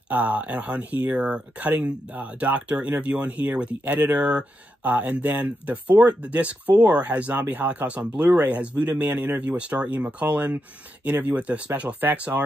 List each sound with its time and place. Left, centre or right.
0.1 s speech: right
9.5 s speech: centre
12.3 s speech: right